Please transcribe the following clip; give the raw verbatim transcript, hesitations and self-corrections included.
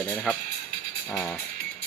เลยนะครับ อ่า